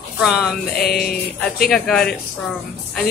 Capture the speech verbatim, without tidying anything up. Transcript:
From a, I think I got it from, I